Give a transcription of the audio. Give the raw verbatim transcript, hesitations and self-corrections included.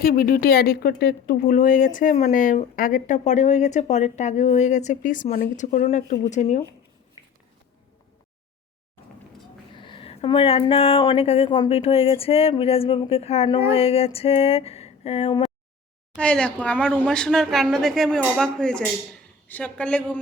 ভিডিওটি এডিট করতে একটু ভুল হয়ে গেছে, মানে আগেরটা পরে হয়ে গেছে, পরেরটা আগে হয়ে গেছে। প্লিজ মনে কিছু করো না, একটু বুঝে নিও। আমার রান্না অনেক আগে কমপ্লিট হয়ে গেছে, বিরাজবাবুকে খাওয়ানো হয়ে গেছে। উমা এই দেখো, আমার উমা সোনার কান্না দেখে আমি অবাক হয়ে যাই। সকালে ঘুম।